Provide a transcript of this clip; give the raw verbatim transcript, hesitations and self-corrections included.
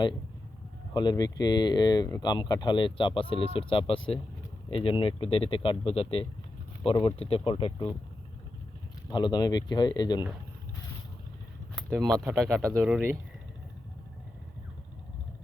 ফলের বিক্রি, আম কাঁঠালের চাপ আছে, লিচুর চাপ আছে, এই জন্য একটু দেরিতে কাটবো যাতে পরবর্তীতে ফলটা একটু ভালো দামে বিক্রি হয়, এই জন্য। তো মাথাটা কাটা জরুরি।